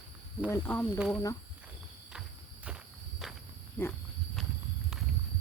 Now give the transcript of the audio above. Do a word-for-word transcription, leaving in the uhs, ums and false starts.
เดินอ้อมดูเนาะ เนี่ย